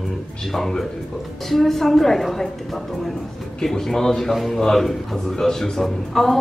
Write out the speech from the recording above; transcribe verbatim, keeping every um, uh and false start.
時間ぐらいというか。週さんぐらいでは入ってたと思います。結構暇な時間があるはずが週さん。あ。